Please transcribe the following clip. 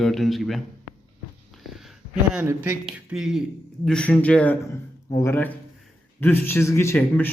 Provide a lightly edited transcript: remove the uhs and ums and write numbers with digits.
Gördüğünüz gibi. Yani pek bir düşünce olarak düz çizgi çekmiş.